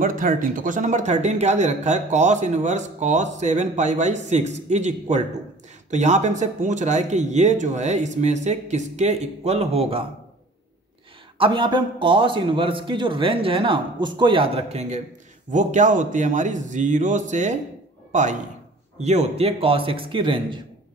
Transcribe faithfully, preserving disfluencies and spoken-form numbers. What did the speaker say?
Number thirteen, तो question number thirteen क्या दे रखा है, cos inverse cos seven pi by six is equal to. तो यहाँ पे हमसे पूछ रहा है कि ये जो है इसमें से किसके इक्वल होगा। अब यहाँ पे हम कॉस इनवर्स की जो रेंज है ना उसको याद रखेंगे, वो क्या होती है हमारी जीरो से पाई, ये होती है कॉस एक्स की रेंज।